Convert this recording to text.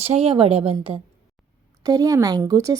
अशा या वड्या बनतात. तर या मँगोच्या.